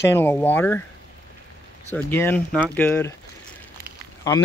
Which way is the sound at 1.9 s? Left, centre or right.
Centre.